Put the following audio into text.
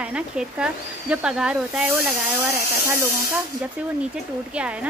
है ना, खेत का जो पगार होता है वो लगाया हुआ रहता था लोगों का। जब से वो नीचे टूट के आया ना।